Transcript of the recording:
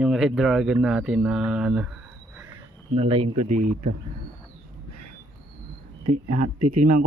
Yung Red Dragon natin na ano, na line ko dito. Titingnan ko.